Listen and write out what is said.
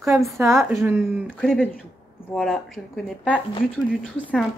Comme ça, je ne connais pas du tout. Voilà, je ne connais pas du tout, du tout. C'est un